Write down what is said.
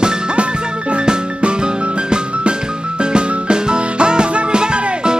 How's everybody? How's everybody?